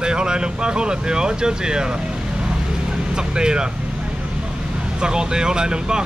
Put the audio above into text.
块予来200块就对，我少一个啦，10块啦，15块予来200。